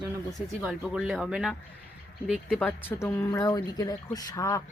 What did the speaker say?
জন্য বসেছি, গল্প করলে হবে না। দেখতে পাচ্ছ তোমরা ওইদিকে দেখো শাক।